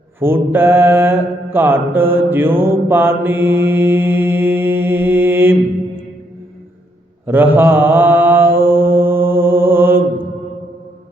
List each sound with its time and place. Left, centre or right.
0.2 s mantra: centre
7.3 s mantra: centre